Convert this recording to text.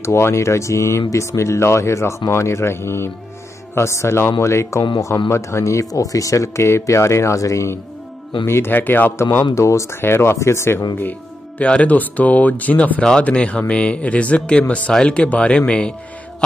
रजीम बिस्मिल्लाहिर्रहमानिर्रहीम। अस्सलाम वालेकुम मोहम्मद हनीफ ऑफिशियल के प्यारे नाज़रीन, उम्मीद है कि आप तमाम दोस्त खैर व आफ़ियत से होंगे। प्यारे दोस्तों, जिन अफराद ने हमें रिज़्क़ के मसाइल के बारे में।